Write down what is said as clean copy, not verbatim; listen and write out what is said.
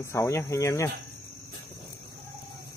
6 nhé anh em nhé.